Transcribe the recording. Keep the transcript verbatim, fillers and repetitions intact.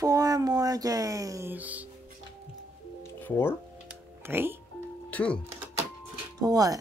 Four more days. Four? Three? Two. For what?